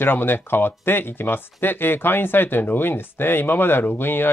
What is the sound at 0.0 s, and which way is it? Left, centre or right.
Speech, left.